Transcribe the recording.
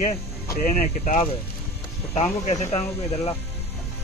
है, पेन है, किताब है, तो टांगो कैसे टांगोगे इधर ला।